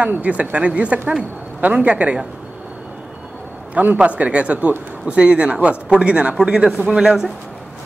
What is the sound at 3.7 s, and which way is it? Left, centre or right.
Speech, right.